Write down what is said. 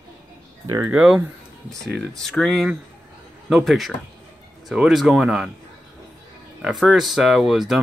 There we go. You see the screen, no picture. So what is going on? At first I was